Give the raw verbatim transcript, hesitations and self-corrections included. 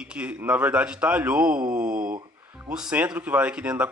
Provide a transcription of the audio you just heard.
Que na verdade talhou o, o centro que vai aqui dentro da